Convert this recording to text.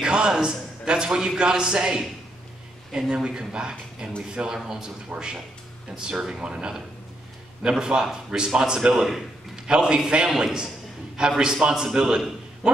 Because that's what you've got to say. And then we come back and we fill our homes with worship and serving one another. Number 5, responsibility. Healthy families have responsibility. One